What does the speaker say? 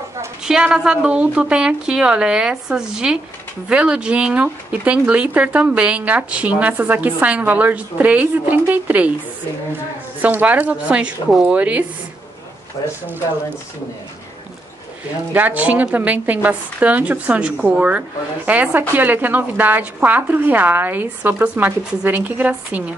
Tiaras adulto tem aqui, olha, essas de veludinho e tem glitter também, gatinho. Essas aqui saem no valor de R$ 3,33. São várias opções de cores. Parece um galã de cinema. Gatinho também tem bastante opção de cor. Essa aqui, olha, que é novidade, R$ 4. Vou aproximar aqui pra vocês verem que gracinha.